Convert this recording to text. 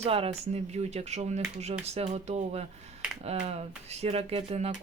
Зараз не б'ють, якщо в них вже все готове, всі ракети на